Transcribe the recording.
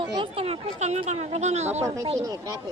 રસ્તામાં ખૂટતા નતા, બધાને. બપોર પછીની ટ્રાફિક.